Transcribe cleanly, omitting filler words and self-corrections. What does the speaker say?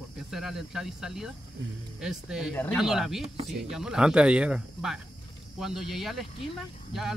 Porque esa era la entrada y salida. Ya no la vi, sí, ya no la vi. Antes ayer. Va, cuando llegué a la esquina, ya.